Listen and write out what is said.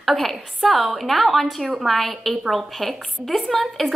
Okay, so now onto my April picks. This month is